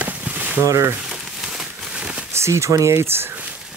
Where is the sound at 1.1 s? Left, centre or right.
Centre.